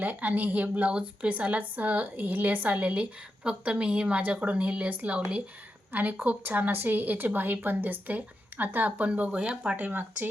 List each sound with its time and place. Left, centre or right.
0.0 s a woman's voice: right
0.9 s a woman's voice: right
5.9 s a woman's voice: right
9.7 s a woman's voice: right